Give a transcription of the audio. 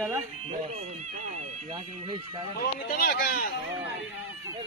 यहाँ के उहे स्टाइल। अमितवा का।